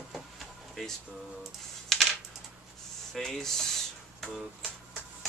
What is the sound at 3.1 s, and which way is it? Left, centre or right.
Speech, centre.